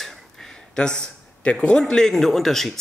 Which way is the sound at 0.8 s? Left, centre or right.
Centre.